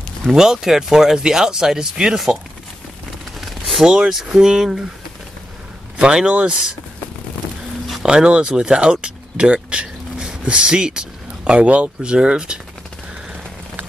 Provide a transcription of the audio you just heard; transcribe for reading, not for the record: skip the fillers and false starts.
And well cared for, as the outside is beautiful. Floor is clean. Vinyl is without dirt. The seats are well preserved.